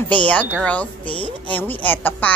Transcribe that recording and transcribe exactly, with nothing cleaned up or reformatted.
There, Girls Day, and we at the five.